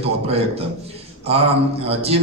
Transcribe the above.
Этого проекта. А отдельно.